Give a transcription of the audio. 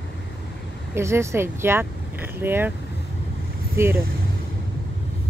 Ese es el Jack Clark Theater.